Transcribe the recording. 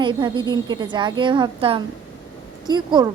এইভাবেই দিন কেটে যায়। আগে ভাবতাম কি করব।